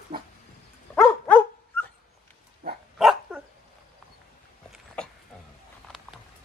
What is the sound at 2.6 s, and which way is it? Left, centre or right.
Dog, right.